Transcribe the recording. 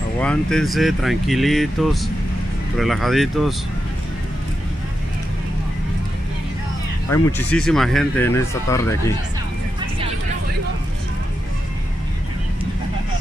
Aguántense, tranquilitos, relajaditos. Hay muchísima gente en esta tarde aquí.